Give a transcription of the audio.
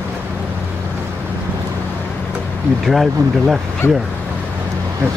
You drive on the left here. That's